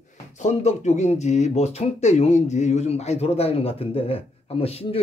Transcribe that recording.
선덕용인지 뭐 청대용인지 요즘 많이 돌아다니는 것 같은데 한번 신중.